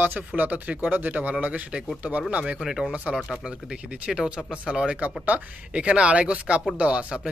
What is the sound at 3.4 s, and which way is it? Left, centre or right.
Speech, right.